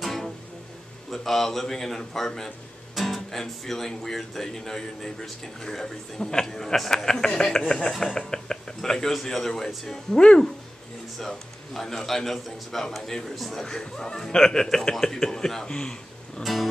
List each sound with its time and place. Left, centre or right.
0.0 s music: centre
1.1 s speech: centre
10.1 s speech: left
11.1 s speech: centre